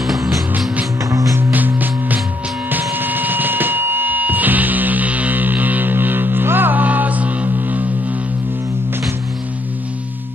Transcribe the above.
(no speech)